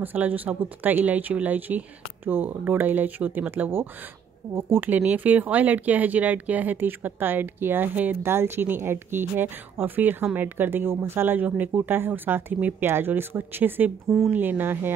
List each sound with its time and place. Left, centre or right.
0.0 s speech: right